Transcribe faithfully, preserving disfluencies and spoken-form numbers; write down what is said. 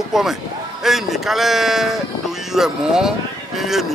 Kpɔ mɛ eyi mi ka lɛ ɖo yi wɛ mɔ ní mi.